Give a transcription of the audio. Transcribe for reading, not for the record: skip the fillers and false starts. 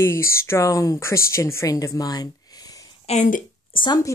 Strong Christian friend of mine. And some people